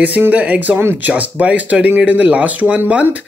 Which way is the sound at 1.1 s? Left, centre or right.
Right.